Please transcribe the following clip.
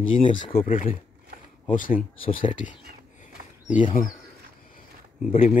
Engineers cooperative housing society. यहाँ बड़ी।